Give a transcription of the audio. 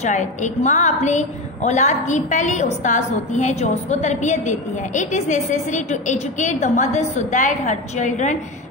Child. एक माँ अपने औलाद की पहली उस्ताद होती है जो उसको तरबियत देती है। It is necessary to educate the mother so that her children